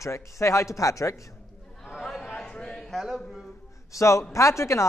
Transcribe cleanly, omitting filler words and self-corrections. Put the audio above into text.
Patrick. Say hi to Patrick. Hi, Patrick. Hello, Gru. So Patrick and